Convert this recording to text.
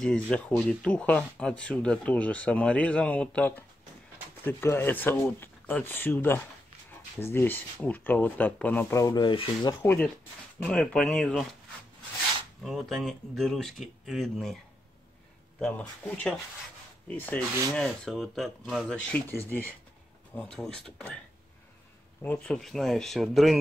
Здесь заходит ухо, отсюда тоже саморезом вот так втыкается вот отсюда. Здесь ушко вот так по направляющей заходит. Ну и по низу вот они, дыруськи видны. Там их куча. И соединяются вот так на защите здесь вот выступы. Вот, собственно, и все.